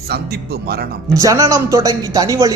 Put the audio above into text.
சந்திப்பு மரணம். ஜனனம் தொடங்கி தனிவழி.